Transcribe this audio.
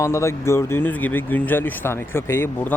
Anda da gördüğünüz gibi güncel 3 tane köpeği buradan.